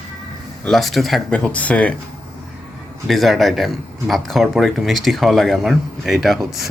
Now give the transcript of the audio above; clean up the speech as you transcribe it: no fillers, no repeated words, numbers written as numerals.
লাস্টে থাকবে হচ্ছে ডেজার্ট আইটেম। ভাত খাওয়ার পরে একটু মিষ্টি খাওয়া লাগে আমার। এইটা হচ্ছে।